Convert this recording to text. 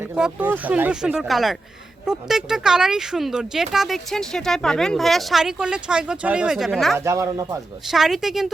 কত সুন্দর সুন্দর কালার, প্রত্যেকটা কালারই সুন্দর, যেটা দেখছেন সেটাই পাবেন। ভাইয়া শাড়ি করলে 6 গজ হলেই হয়ে যাবে না? জামার না 5 গজ। শাড়িতে কিন্তু।